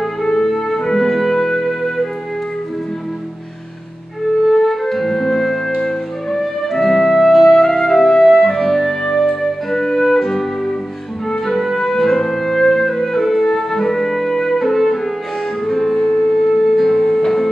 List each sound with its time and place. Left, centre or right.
0.0 s music: centre
4.5 s music: centre
16.1 s music: left
16.4 s music: centre